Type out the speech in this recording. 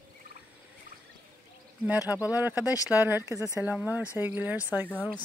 Merhabalar arkadaşlar. Herkese selamlar, sevgiler, saygılar olsun.